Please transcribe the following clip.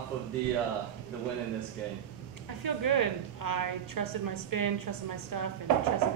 Of the win in this game? I feel good. I trusted my spin, trusted my stuff, and trusted.